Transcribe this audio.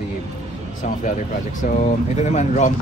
Some of the other projects. So, ito naman rom.